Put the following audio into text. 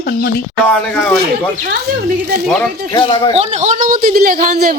মনি। অনুমতি দিলে খান যাইব।